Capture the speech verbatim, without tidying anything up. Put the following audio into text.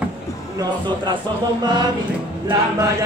Nosotras somos mami, la maya.